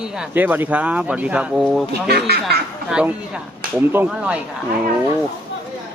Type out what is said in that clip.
เจ๊สวัสดีครับสวัสดีครับโอ้คุณเจ๊ ของดีค่ะขายดีค่ะ ผมต้อง อร่อยค่ะ โอ้